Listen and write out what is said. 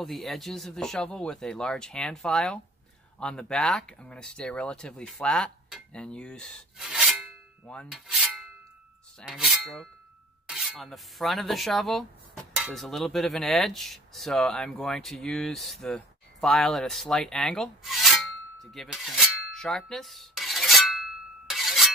The edges of the shovel with a large hand file. On the back, I'm going to stay relatively flat and use one angled stroke. On the front of the shovel, there's a little bit of an edge, so I'm going to use the file at a slight angle to give it some sharpness.